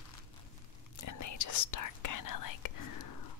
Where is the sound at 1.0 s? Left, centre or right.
Left.